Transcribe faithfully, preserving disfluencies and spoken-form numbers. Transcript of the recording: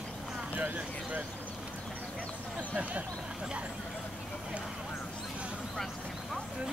Yeah, yeah, you bet.